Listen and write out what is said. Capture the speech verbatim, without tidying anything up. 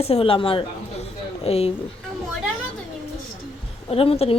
হলো আমার এই ওটার মতনই মিষ্টি। ওটার মতন।